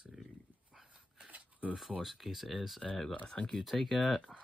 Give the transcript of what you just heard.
So go forward in case it is. We've got a thank you taker.